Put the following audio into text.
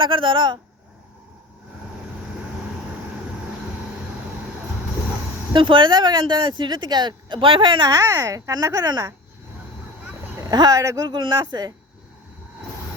করে ধরো। তুমি পড়ে যাবে কেন? সিঁড়ি থেকে ভয় পাই না, হ্যাঁ, কান্না করো না। হ্যাঁ, এটা গুল গুল নাচে।